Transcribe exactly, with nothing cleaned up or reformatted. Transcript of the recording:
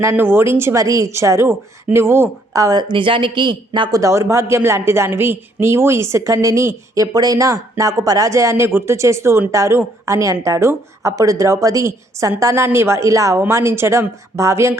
నన్ను ఓడించి మరీ ఇచ్చారు. నువ్వు నిజానికి నాకు దౌర్భాగ్యం లాంటి దానివి. నీవు ఈ శిఖండిని ఎప్పుడైనా నాకు పరాజయాన్ని గుర్తు చేస్తూ ఉంటారు అని అంటాడు. అప్పుడు ద్రౌపది సంతానాన్ని ఇలా అవమానించడం భావ్యం.